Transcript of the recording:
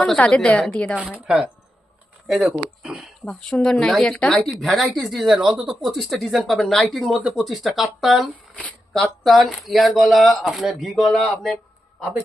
তাদের দিয়ে দেওয়া হয়। হ্যাঁ, এই দেখুন। বাহ, সুন্দর নাইটি একটা। Nightie varieties design, অন্তত 25টা ডিজাইন পাবেন নাইটির মধ্যে, 25টা। কাপ্তান, কাপ্তান, ইয়ার গলা, আপনার ভি গলা, আপনি।